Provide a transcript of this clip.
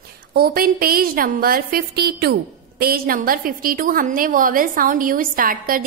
Open page number 52. Page number 52 हमने vowel sound you start कर।